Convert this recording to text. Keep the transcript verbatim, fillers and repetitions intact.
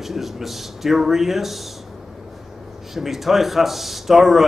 Is mysterious. Shemitoich hastara.